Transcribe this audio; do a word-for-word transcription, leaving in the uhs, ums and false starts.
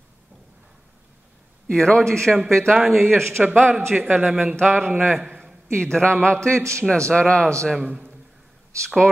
I rodzi się pytanie jeszcze bardziej elementarne i dramatyczne zarazem. Skoro